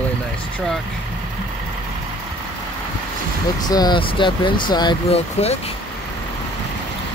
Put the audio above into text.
Really nice truck. Let's step inside real quick.